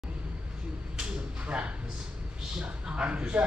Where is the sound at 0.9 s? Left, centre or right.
Right.